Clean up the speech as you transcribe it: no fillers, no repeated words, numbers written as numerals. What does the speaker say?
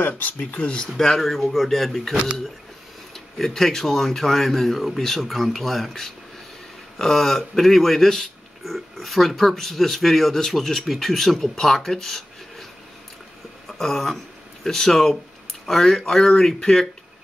Clips because the battery will go dead because it takes a long time and it will be so complex. But anyway, this, for the purpose of this video, this will just be two simple pockets. So I already picked.